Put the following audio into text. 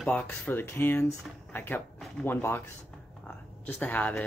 Box for the cans. I kept one box just to have it.